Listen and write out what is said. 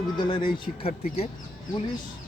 বিদ্যালয়ের এই শিক্ষার্থীকে পুলিশ।